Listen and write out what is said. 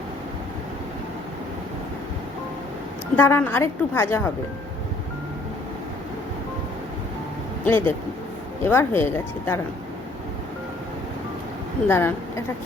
দাঁড়ান, আরেকটু ভাজা হবে। এই দেখুন, এবার হয়ে গেছে। দাঁড়ান দাঁড়ান, একটা।